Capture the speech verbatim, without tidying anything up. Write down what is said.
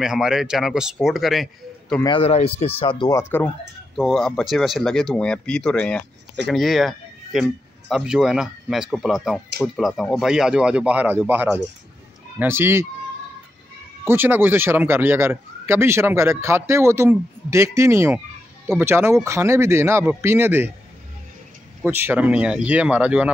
हमारे चैनल को सपोर्ट करें। तो मैं ज़रा इसके साथ दो हाथ करूं। तो अब बच्चे वैसे लगे तो हुए हैं, पी तो रहे हैं, लेकिन ये है कि अब जो है ना मैं इसको पिलाता हूँ, खुद पिलाता हूँ। और भाई आ जाओ, आ जाओ, बाहर आ जाओ, बाहर आ जाओ। नैन्सी कुछ ना कुछ तो शर्म कर लिया कर, कभी शर्म कर, खाते हुए तुम देखती नहीं हो तो बेचारों को खाने भी दे ना, अब पीने दे, कुछ शर्म नहीं है। ये हमारा जो है ना।